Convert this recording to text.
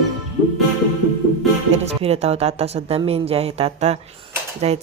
बाहेरच फिरत आहोत. आता सध्या मेन जे आहे, आता जायचं.